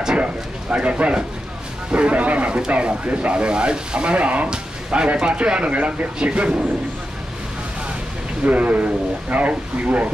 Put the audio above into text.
来赶快来，这500块买不到了，别傻了，来，阿妈好啊，来500，最后两个人给请个。哇，要求哦。